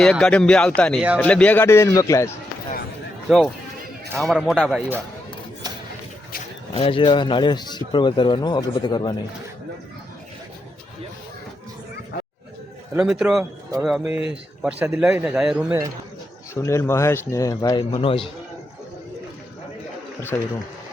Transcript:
એક ગાડીમાં બે આવતા નહીં, એટલે બે ગાડી લઈને મોકલાય છે. જો આ અમારા મોટા ભાઈ એવા. અહીંયા છે નાળિયેર શ્રીફળ કરવાનું, અગરબત્તી કરવાની. હેલો મિત્રો, તો હવે અમે પ્રસાદી લઈને જાય રૂમે. સુનિલ, મહેશ ને ભાઈ મનોજ પ્રસાદી રૂમ.